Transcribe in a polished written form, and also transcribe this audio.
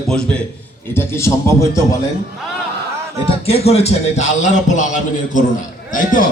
বসবে, এটা কি সম্ভব হইতো বলেন? এটা কে করেছেন? এটা আল্লাহ রাব্বুল আলামিনের করুণা, তাই তো?